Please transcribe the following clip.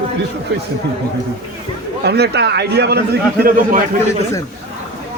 আপনি একটা আইডিয়া বলেন তো কি কিরকম ওয়েট হইতে পারে?